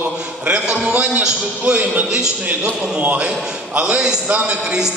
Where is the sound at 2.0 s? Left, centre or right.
Centre.